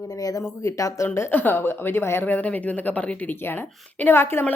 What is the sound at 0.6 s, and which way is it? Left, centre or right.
Speech, left.